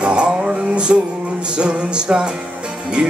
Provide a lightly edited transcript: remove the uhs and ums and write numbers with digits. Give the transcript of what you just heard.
The heart and soul of Southern style.